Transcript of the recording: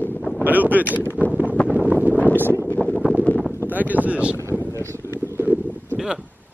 A little bit. You see? What the heck is this? Yeah.